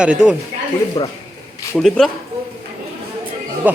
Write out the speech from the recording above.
Doon? Kulibra. Kulibra? Ba?